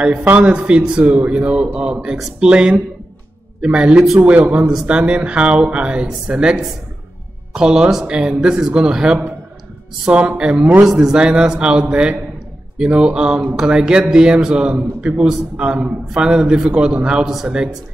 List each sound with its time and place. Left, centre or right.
0.0 s a man's voice: centre
10.9 s a man's voice: centre